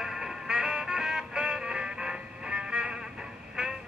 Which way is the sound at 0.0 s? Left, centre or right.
Centre.